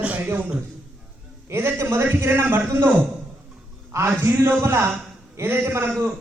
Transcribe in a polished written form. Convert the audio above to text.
Idea ఉండొచ్చు. ఏదైతే మొదటి కిరణం పడుతుందో ఆ జీడి లోపల ఏదైతే మనకు.